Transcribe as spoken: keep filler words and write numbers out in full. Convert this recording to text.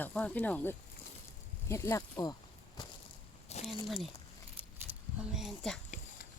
พ่อพี่น้องเอ้ย เฮ็ดลักออก แม่นบ่นี่ บ่แม่นจ้ะ